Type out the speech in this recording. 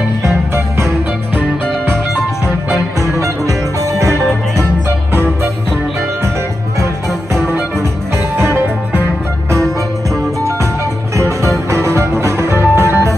(no speech)